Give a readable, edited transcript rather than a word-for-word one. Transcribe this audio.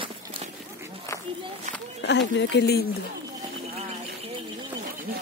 Ay, mira qué lindo.